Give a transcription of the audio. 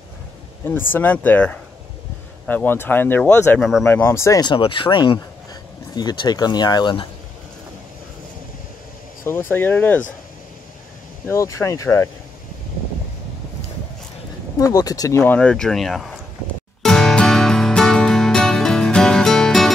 In the cement there. At one time there was, I remember my mom saying something about a train you could take on the island. So it looks like it is. The little train track. We will continue on our journey now.